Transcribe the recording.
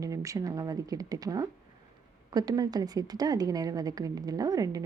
நிமிஷம் நல்லா வதக்கி எடுத்துக்கலாம். கொத்தமல்லி தழை சேர்த்துட்டு அதிக நேரம் வதக்க வேண்டியதில்லை. ஒரு 2